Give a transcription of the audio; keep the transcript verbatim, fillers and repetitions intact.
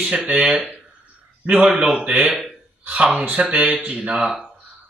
Se te mi hoi lo te khang se te chi na.